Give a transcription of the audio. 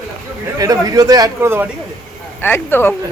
এটা ভিডিওতে অ্যাড করে দেবো, ঠিক আছে? একদম।